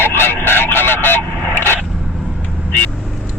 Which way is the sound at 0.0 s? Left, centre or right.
Left.